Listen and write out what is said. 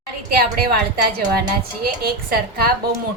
આ રીતે આપણે વાળતા જવાના છીએ એક સરખા, બહુ.